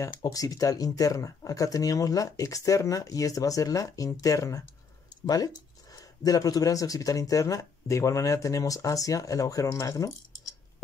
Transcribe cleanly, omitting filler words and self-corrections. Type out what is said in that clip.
Occipital interna. Acá teníamos la externa y esta va a ser la interna, ¿vale? De la protuberancia occipital interna, de igual manera tenemos hacia el agujero magno.